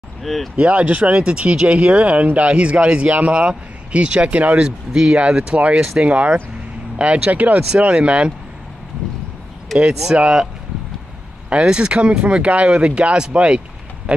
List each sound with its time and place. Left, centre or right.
0.2 s speech: centre
0.6 s speech: right
4.6 s speech: centre
10.1 s speech: centre
11.6 s speech: centre